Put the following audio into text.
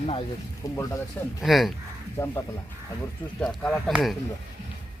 না, এই যে কম্বলটা দেখছেন? হ্যাঁ। চাম্পাতলা, আর চুষটা কালারটা খুব সুন্দর।